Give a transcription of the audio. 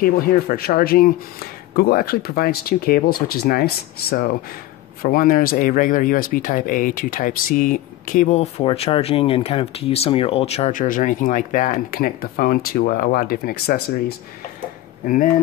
Cable here for charging. Google actually provides two cables, which is nice. So for one, there's a regular USB type A to type C cable for charging and kind of to use some of your old chargers or anything like that and connect the phone to a lot of different accessories. And then